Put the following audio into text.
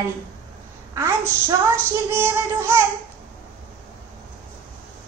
I'm sure she'll be able to help.